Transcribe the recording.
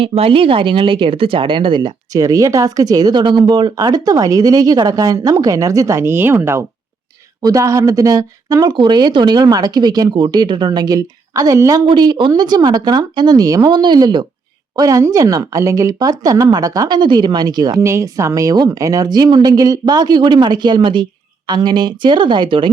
വലിയ കാര്യങ്ങളിലേക്ക് എടുത്തു ചാടേണ്ടതില്ല. ചെറിയ ടാസ്ക് ചെയ്തു തുടങ്ങുമ്പോൾ അടുത്ത വലിയതിലേക്ക് കടക്കാൻ നമുക്ക് എനർജി തനിയേ ഉണ്ടാവും. ഉദാഹരണത്തിന്, നമ്മൾ കുറേ തുണികൾ മടക്കി വെക്കാൻ കൂട്ടിയിട്ടിട്ടുണ്ടെങ്കിൽ അതെല്ലാം കൂടി ഒന്നിച്ച് മടക്കണം എന്ന നിയമമൊന്നുമില്ലല്ലോ. ഒരു 5 എണ്ണം അല്ലെങ്കിൽ 10 എണ്ണം മടക്കാം എന്ന് തീരുമാനിക്കുക. പിന്നെ സമയവും എനർജിയും ഉണ്ടെങ്കിൽ ബാക്കി കൂടി മടക്കിയാൽ മതി. അങ്ങനെ ചെറുതായി തുടങ്ങി.